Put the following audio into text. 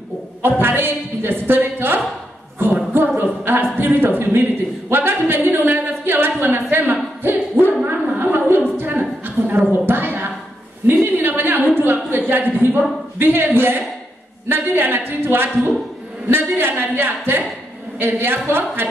Operate in the spirit of God, God of spirit of humility. Wakati pengine unaweza sikia watu wanasema, "Hey, huyo mama ama huyo msichana ako na roho baya." Ni nini inafanya mtu akuwe judged hivyo? Behavior na vile anatreat watu na vile ana react, and therefore.